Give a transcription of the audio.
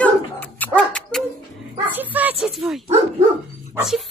Ce faceți voi? Ce